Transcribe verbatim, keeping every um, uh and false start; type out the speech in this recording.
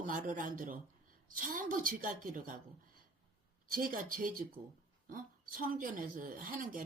말을 안 들어. 전부 지갈길로 가고 제가 죄 짓고 어? 성전에서 하는 게.